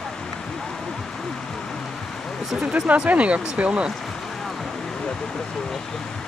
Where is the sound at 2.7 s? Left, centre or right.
Right.